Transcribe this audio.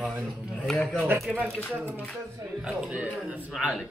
حياك الله. كمان كاسات. اسمع.